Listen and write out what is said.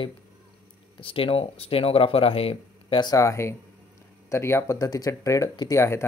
Stenographer आहे, प्यासा आहे. तर या पद्धतीचे ट्रेड किती आहेत?